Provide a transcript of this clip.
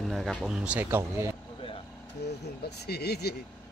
Gặp ông xe cầu kia. Bác sĩ gì?